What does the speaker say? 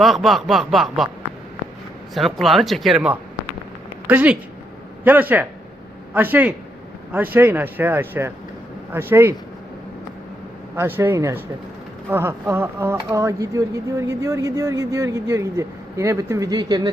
Bak bak bak bak bak. Senin kulağını çekerim ha. Kıznik. Gel aşağı. Aşağı in. Aşağı in aşağı aşağı. Aşağı in. Aşağı in aşağı. Aha aha aha aha gidiyor gidiyor gidiyor gidiyor gidiyor gidiyor gidiyor. Yine bütün videoyu kendine.